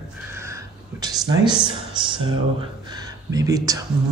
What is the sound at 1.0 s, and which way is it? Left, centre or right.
Speech, centre.